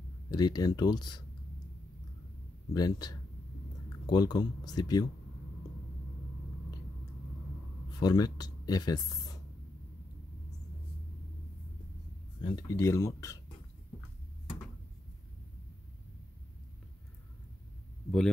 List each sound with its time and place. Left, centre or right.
0.3 s speech: centre
2.7 s speech: centre
8.0 s speech: centre
12.4 s speech: centre